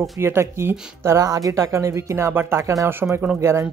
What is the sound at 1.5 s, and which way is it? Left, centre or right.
Speech, right.